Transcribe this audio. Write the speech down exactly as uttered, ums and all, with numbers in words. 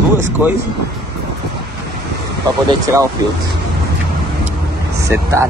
Duas coisas pra poder tirar o filtro. Você tá